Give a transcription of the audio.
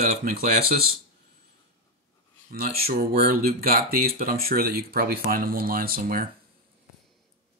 Of Classis. I'm not sure where Luke got these, but I'm sure that you could probably find them online somewhere.